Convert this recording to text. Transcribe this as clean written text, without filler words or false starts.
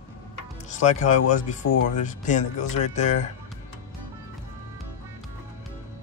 Just like how it was before. There's a pin that goes right there.